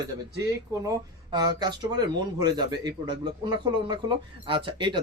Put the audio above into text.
যাবে, যে কোনো কাস্টমারের মন ভরে যাবে এই প্রোডাক্টগুলো। ওনা খোলো, ওনা খোলো। আচ্ছা, এটা।